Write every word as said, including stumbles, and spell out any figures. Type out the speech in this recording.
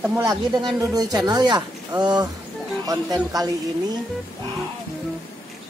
Ketemu lagi dengan Duduy Channel ya. Eh, konten kali ini.